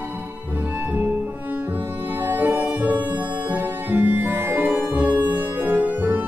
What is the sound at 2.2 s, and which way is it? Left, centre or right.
Music, right.